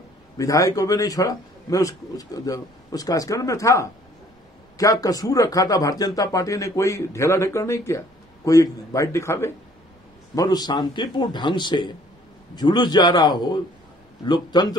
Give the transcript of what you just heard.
विधायक को भी नहीं छोड़ा। मैं उस कार्यक्रम में था। क्या कसूर रखा था भारतीय जनता पार्टी ने? कोई ढेला ढक्कन नहीं किया, कोई एक बाइट दिखावे, मगर शांतिपूर्ण ढंग से जुलूस जा रहा हो, लोकतंत्र।